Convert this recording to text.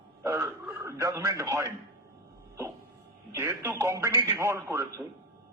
Judgement হয়নি। তো যেহেতু কোম্পানি ডিফল্ট করেছে।